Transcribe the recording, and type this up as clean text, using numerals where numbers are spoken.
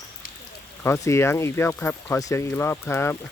ขอเสียงอีกรอบครับ ขอเสียงอีกรอบครับ